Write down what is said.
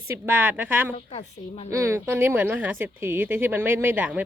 10 บาทนะคะ เขากัดสีมัน ต้นนี้เหมือนมหาเศรษฐีแต่ที่มันไม่ด่างไม่